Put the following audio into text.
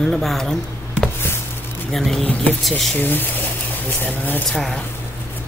On the bottom. You're gonna need gift tissue. Place that on the top.